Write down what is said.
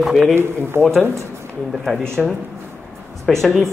Very important in the tradition, especially